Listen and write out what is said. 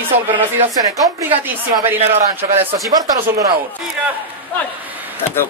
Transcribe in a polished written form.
Risolvere una situazione complicatissima per i nero-arancio che adesso si portano sull'1-1. Tanto.